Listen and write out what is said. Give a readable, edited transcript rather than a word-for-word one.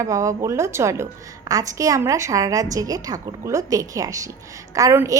বাবা বলল চলো আজকে আমরা সারা রাত জেগে ঠাকুরগুলো দেখে আসি, কারণ।